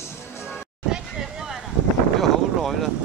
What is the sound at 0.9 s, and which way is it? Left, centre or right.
Vehicle, centre.